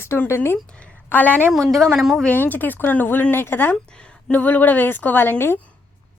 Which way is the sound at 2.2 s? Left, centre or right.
Left.